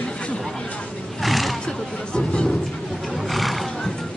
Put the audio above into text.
Se to teda.